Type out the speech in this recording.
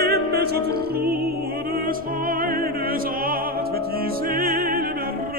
Himmels und Ruhe des Haines atmet die Seele.